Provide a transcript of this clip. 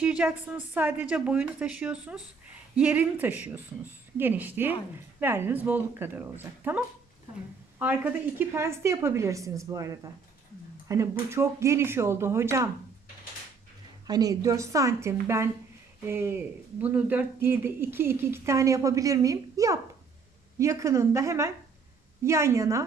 Taşıyacaksınız, sadece boyunu taşıyorsunuz. Yerini taşıyorsunuz. Genişliği verdiğiniz bolluk kadar olacak. Tamam. Tamam. Arkada iki pens de yapabilirsiniz bu arada. Hani bu çok geniş oldu hocam. Hani 4 santim ben bunu 4 değil de 2 2 2 tane yapabilir miyim? Yap. Yakınında hemen yan yana.